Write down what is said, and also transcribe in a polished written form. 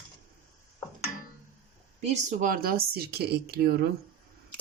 1 su bardağı sirke ekliyorum.